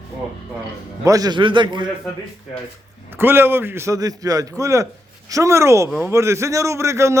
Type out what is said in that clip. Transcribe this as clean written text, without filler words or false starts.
О, правильно. Бачиш, він так. Коля, садись 5. Коля вообще садить 5. Коля, що ми робимо? Обожди, сьогодні рубрика в